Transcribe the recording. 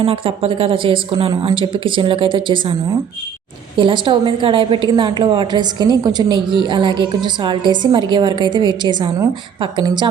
నాకు తప్పదు కదా చేసుకున్నాను అని చెప్పి కిచెన్లోకి అయితే వచ్చేసాను. ఇలా స్టవ్ మీద కడాయి పెట్టుకుని దాంట్లో వాటర్ వేసుకుని కొంచెం నెయ్యి అలాగే కొంచెం సాల్ట్ వేసి మరిగే వరకు అయితే వెయిట్ చేశాను. పక్క నుంచి.